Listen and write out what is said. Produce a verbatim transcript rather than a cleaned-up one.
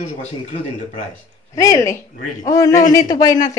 Was including the price. Really? Really. Oh, no need to buy nothing.